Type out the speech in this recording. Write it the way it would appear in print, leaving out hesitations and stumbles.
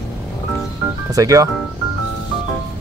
パス行くよ。